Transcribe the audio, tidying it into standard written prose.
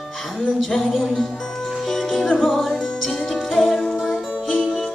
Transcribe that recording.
And the dragon, he gave a roar to declare what he